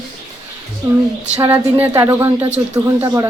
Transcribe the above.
সারাদিনে 13 ঘন্টা 14 ঘন্টা পড়া।